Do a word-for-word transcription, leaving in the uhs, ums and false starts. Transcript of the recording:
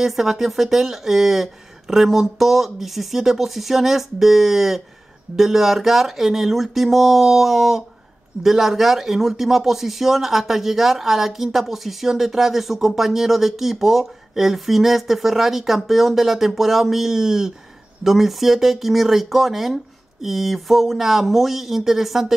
Sebastián Vettel eh, remontó diecisiete posiciones de, de largar en el último de largar en última posición hasta llegar a la quinta posición detrás de su compañero de equipo, el finés de Ferrari, campeón de la temporada mil, dos mil siete, Kimi Räikkönen. Y fue una muy interesante